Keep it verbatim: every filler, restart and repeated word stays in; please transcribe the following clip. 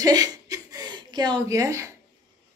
क्या हो गया है?